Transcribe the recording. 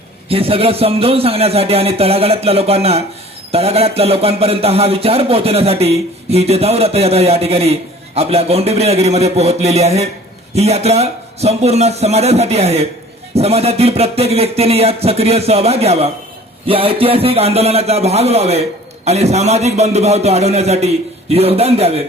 हे सगळं समजावून सांगण्यासाठी आणि तळागाळातल्या लोकांपर्यंत हा विचार पोहोचवण्यासाठी ही जिजाऊ रथयात्रा या ठिकाणी आपल्या गोंडपिपरी नगरीमध्ये पोहोचलेली आहे. ही यात्रा संपूर्ण समाजासाठी आहे. समाजातील प्रत्येक व्यक्तीने यात सक्रिय सहभाग घ्यावा, या ऐतिहासिक आंदोलनाचा भाग व्हावे आणि सामाजिक बंधुभाव वाढवण्यासाठी योगदान द्यावे.